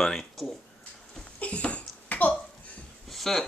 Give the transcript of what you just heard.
Funny. Cool. Cool. Sit.